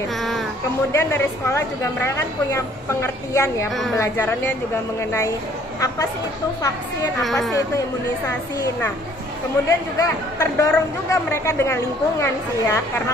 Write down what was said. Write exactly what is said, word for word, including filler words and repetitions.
Hmm. Kemudian dari sekolah juga mereka kan punya pengertian ya, Hmm. pembelajarannya juga mengenai apa sih itu vaksin, apa sih itu imunisasi. Nah, kemudian juga terdorong juga mereka dengan lingkungan sih ya, karena